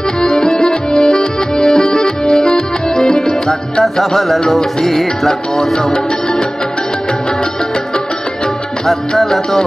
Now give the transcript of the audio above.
చట్టసభలలో సీట్ల కోసం భర్తలతో.